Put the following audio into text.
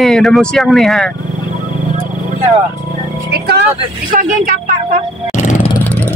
Udah mau siang nih ha. Iko geng kapak ko.